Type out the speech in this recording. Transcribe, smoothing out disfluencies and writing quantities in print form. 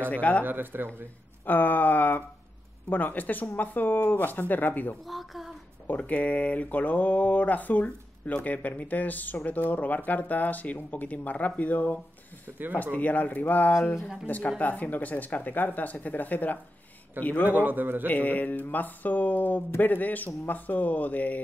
De cada. Ya restrego, sí. Bueno, este es un mazo bastante rápido. Porque el color azul lo que permite es sobre todo robar cartas, ir un poquitín más rápido, Este tío viene con fastidiar al rival, Sí, se lo ha aprendido ya. descartar, haciendo que se descarte cartas, etcétera, etcétera. Y Que viene con luego los deberes hechos, ¿eh? el mazo verde es un mazo de